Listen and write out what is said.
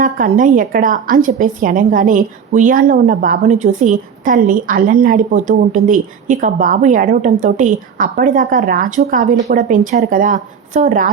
నా కన్నయ్య ఎక్కడా అని చెప్పేసి అనగానే ఉయ్యాల్లో ఉన్న బాబును చూసి తల్లి అల్లల్లాడిపోతూ ఉంటుంది. ఇక బాబు ఏడవటంతో అప్పటిదాకా రాజు కావ్యలు కూడా పెంచారు కదా, సో.